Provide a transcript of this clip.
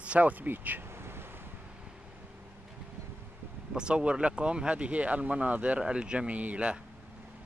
ساوث بيتش. بصور لكم هذه المناظر الجميلة.